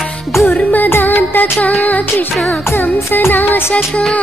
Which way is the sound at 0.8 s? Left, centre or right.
Left.